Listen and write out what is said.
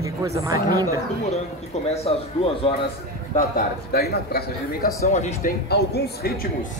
Que coisa mais linda. Do Morango, que começa às 2 horas da tarde. Daí na praça de alimentação a gente tem alguns ritmos.